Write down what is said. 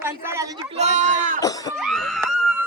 जिंकला.